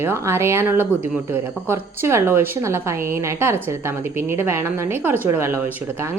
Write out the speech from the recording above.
അരയാനുള്ള ബുദ്ധിമുട്ട് വരും. അപ്പോൾ കുറച്ച് വെള്ളം ഒഴിച്ച് നല്ല ഫൈനായിട്ട് അരച്ചെടുത്താൽ മതി. പിന്നീട് വേണമെന്നുണ്ടെങ്കിൽ കുറച്ചുകൂടെ വെള്ളം ഒഴിച്ച് കൊടുക്കാം.